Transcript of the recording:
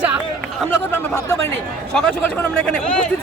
হামলা করবে আমরা ভাবতে পারি নাই। সকাল সকাল যখন আমরা এখানে উপস্থিত।